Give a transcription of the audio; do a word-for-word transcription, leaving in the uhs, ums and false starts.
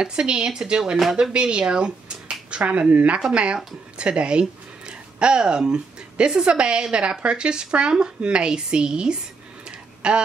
Once again to do another video, trying to knock them out today. Um, this is a bag that I purchased from Macy's.